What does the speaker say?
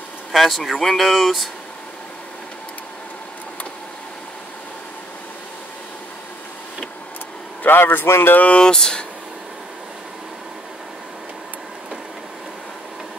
Passenger windows. Driver's windows.